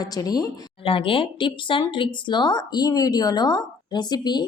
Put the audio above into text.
పచ్చడి. అలాగే tips and ట్రిక్స్లో ఈ వీడియోలో రెసిపీ.